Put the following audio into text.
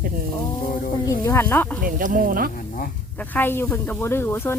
เพิ่น โอ้เพิ่นกินอยู่หั่นเนาะ เล่นกับหมู่เนาะ หันเนาะ ก็ใครอยู่เพิ่นก็บ่ดื้อบ่ซน